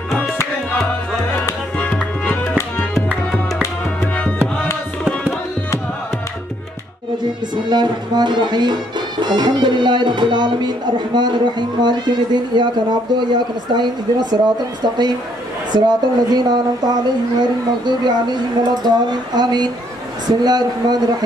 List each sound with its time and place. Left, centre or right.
1.8 s music: centre
7.7 s a woman's voice: right